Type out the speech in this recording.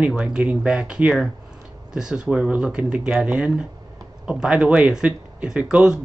Anyway, getting back here, this is where we're looking to get in. Oh, by the way, if it goes